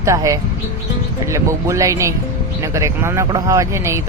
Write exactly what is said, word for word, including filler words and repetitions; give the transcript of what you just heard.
હે એટલે બહુ બોલાય નહીં, નકર એક નાનકડો હાવા છે ને એ.